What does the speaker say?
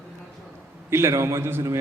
ഇല്ല, രോമാഞ്ചം സിനിമ.